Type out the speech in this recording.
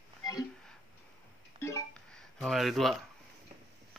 Ada dua.